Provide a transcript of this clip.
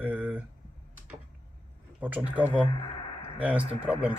Początkowo miałem z tym problem,